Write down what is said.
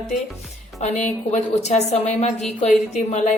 અને ખૂબ જ ઓછા સમયમાં ઘી કઈ રીતે મલાઈ.